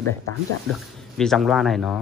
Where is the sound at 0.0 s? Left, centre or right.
Left.